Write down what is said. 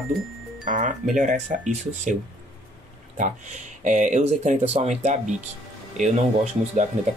a melhorar isso seu, tá? Eu usei caneta somente da Bic. Eu não gosto muito da caneta.